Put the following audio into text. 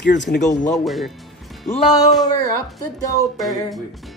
Here it's going to go lower. Lower up the doper. Wait, wait.